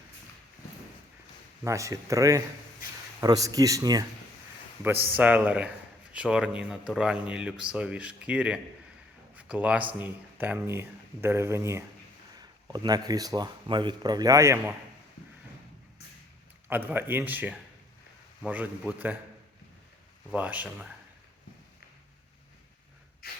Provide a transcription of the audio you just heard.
Наші три розкішні бестселери в чорній натуральній люксовій шкірі, в класній темній деревині. Одне крісло ми відправляємо, а два інші можуть бути вашими.